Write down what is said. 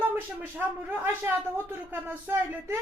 Yollamışmış hamuru, aşağıda oturukana söyledi.